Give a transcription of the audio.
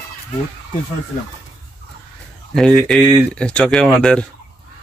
বহুত টেনশনে ছিলাম। এই চকে ওনাদের।